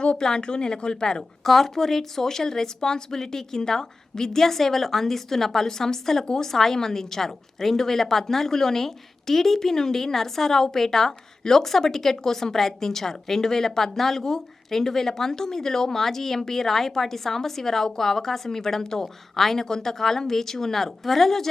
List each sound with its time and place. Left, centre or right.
0.0 s speech: left
1.5 s a woman's voice: centre